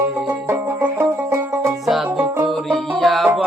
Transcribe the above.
জাদু করিয়া।